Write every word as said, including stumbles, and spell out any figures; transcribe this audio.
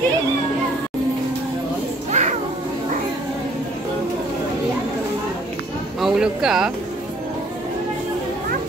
Mahulog ka ah.